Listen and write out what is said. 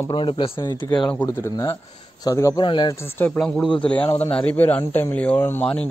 அப்புறமேட்டு ப்ளஸ் இட்டுக்கெல்லாம் கொடுத்துட்டு இருந்தேன். ஸோ அதுக்கப்புறம் லேட்டஸ்ட்டாக இப்போலாம் கொடுக்குறது இல்லை. ஏன்னா வந்து நிறைய பேர் அன்டைம்லேயோ மார்னிங்.